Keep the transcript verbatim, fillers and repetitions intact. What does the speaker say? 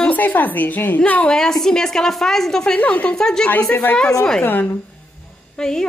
Não sei fazer, gente. Não, é assim mesmo que ela faz. Então eu falei, não, então faz do jeito que você Aí você vai faz, ué. Colocando. Aí,